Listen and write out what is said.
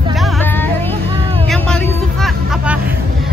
Dah. Yang paling suka apa?